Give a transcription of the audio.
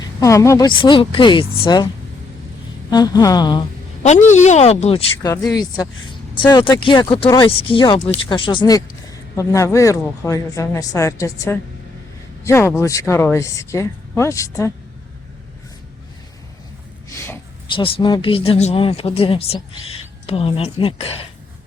А, мабуть, сливки це. Ага. А ні, яблучка, дивіться. Це отакі, як от райські яблучка, що з них одна вирву, хай вже не сердяться. Яблучка райські. Бачите? Зараз ми обійдемо з вами, подивимося пам'ятник.